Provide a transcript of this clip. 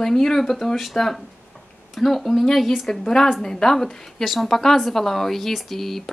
Рекламирую, потому что, ну, у меня есть как бы разные, да, вот я же вам показывала, есть и